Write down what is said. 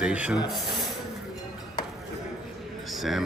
Station. Sam.